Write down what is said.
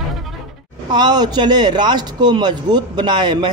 आओ चले राष्ट्र को मजबूत बनाएं।